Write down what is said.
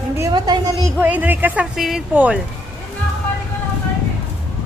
Hindi ba tayo naligo, Enrica, sa swimming pool?